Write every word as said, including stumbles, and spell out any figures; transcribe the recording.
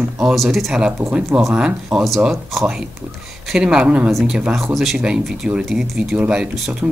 آزادی طلب بکنید، واقعا آزاد خواهید بود. خیلی ممنونم از اینکه وقت گذاشتید و این ویدیو رو دیدید. ویدیو رو برای دوستاتون.